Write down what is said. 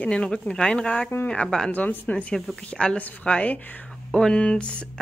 In den Rücken reinragen, aber ansonsten ist hier wirklich alles frei. Und